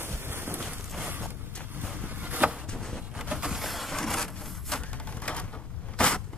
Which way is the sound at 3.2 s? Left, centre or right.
Centre.